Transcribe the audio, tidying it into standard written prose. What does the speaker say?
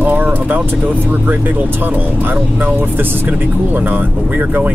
Are about to go through a great big old tunnel. I don't know if this is going to be cool or not, but we are going.